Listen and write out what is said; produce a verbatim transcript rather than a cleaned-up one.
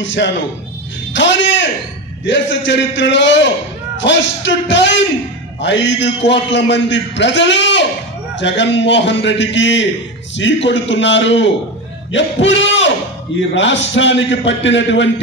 చూశాను. కానీ దేశ చరిత్రలో ఫస్ట్ టైం ఐదు కోట్ల మంది ప్రజలు జగన్మోహన్ రెడ్డికి సీకొడుతున్నారు. ఎప్పుడు ఈ రాష్ట్రానికి పట్టినటువంటి.